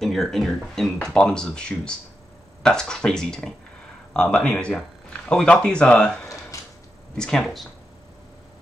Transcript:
In the bottoms of shoes. That's crazy to me. But anyways, yeah. Oh, we got these candles.